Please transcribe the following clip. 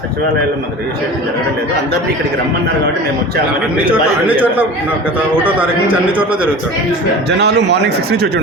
సచివాలయాల్లో మాకు రిజిస్ట్రేషన్ జరగడం లేదు. అందరినీ ఇక్కడికి రమ్మన్నారు కాబట్టి మేము వచ్చామని. అన్ని చోట్ల గత 1వ తారీఖు నుంచి అన్ని చోట్ల జరుగుతుంది. జనాలు మార్నింగ్ 6 నుంచి వచ్చి.